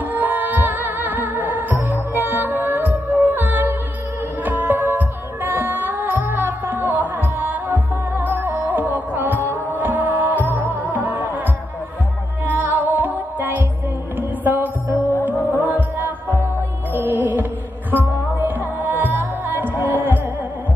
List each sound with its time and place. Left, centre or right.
0.1 s music: right
12.4 s music: right
16.9 s music: right
18.8 s music: right